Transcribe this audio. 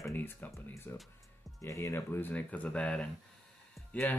Japanese company. So yeah, he ended up losing it because of that. And yeah,